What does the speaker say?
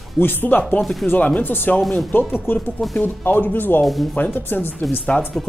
O estudo aponta que o isolamento social aumentou a procura por conteúdo audiovisual, com 40% dos entrevistados